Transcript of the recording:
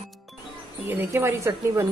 ये देखिए हमारी चटनी बन।